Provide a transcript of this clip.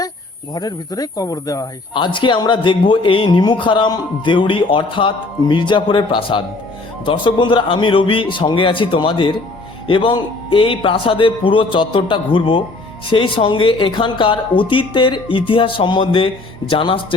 ঘরের ভিতরে কবর দেওয়া হয়। আজকে আমরা দেখব এই নিমুখারাম দেউড়ি অর্থাৎ মীরজাফরের প্রাসাদ। দর্শক বন্ধুরা, আমি রবি সঙ্গে আছি তোমাদের, এবং এই প্রাসাদের পুরো চত্বরটা ঘুরবো, সেই সঙ্গে এখানকার অতীতের ইতিহাস সম্বন্ধে জানার।